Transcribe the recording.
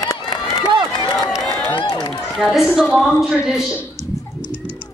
Now, this is a long tradition.